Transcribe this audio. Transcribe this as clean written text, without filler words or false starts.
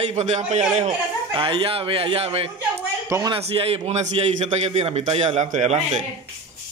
Ahí, ponte más para allá lejos. Allá ve, allá ve. Pon una silla ahí, pon una silla ahí, sienta que tiene la mitad allá adelante, adelante.